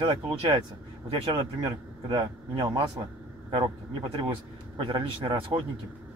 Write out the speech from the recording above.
Так получается. Вот я вчера, например, когда менял масло в коробке, мне потребовалось покупать различные расходники.